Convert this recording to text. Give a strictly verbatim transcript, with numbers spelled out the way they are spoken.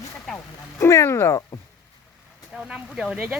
มีแต่เจ้าหั่นล่ะ แม่นเหรอ เจ้านำผู้เดียวเด้ยาย